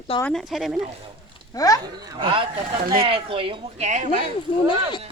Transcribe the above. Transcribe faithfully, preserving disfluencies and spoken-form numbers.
ตอนน่ะใช้ได้ไหมนะ จะตั้งแต่สวยยกพวกแกไหม ดูนะ